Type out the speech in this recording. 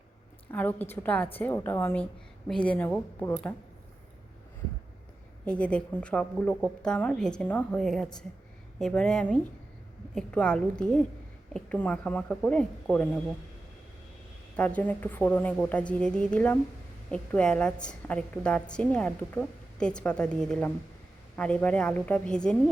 আরও কিছুটা আছে, ওটাও আমি ভেজে নেব পুরোটা। এই যে দেখুন, সবগুলো কোপ্তা আমার ভেজে নেওয়া হয়ে গেছে। এবারে আমি একটু আলু দিয়ে একটু মাখা মাখা করে করে নেব। তার জন্য একটু ফোড়নে গোটা জিরে দিয়ে দিলাম, একটু এলাচ আর একটু দারচিনি আর দুটো তেজপাতা দিয়ে দিলাম। আর এবারে আলুটা ভেজে নিয়ে।